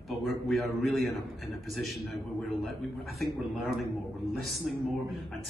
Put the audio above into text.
But we are really in a position now where I think we're learning more, we're listening more.